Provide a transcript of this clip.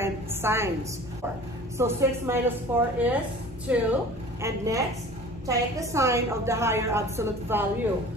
Signs. So 6 minus 4 is 2. And next, take the sign of the higher absolute value.